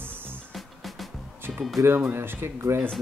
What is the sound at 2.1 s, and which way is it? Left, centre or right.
Speech, right.